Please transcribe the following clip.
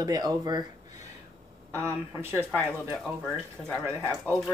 Bit over. I'm sure it's probably a little bit over because I'd rather have over.